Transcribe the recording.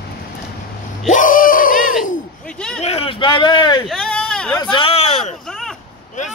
Yeah, we did it! We did it! Winners, baby! Yeah! Yes, sir! Apples, huh? Yes,